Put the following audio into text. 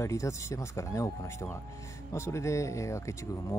離脱してますからね、多くの人が。それで、明智軍も